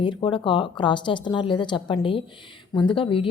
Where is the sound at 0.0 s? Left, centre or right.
Centre.